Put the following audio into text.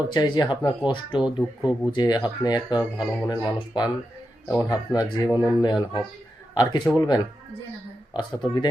চাই যে আপনার কষ্ট দুঃখ বুঝে আপনি একটা ভালো মনের মানুষ পান এবং আপনার জীবন উন্নয়ন হোক। আর কিছু বলবেন? জি না ভাই। আচ্ছা, তো বিদায়।